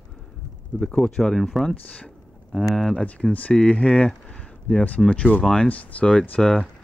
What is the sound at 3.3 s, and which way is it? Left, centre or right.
Speech, left.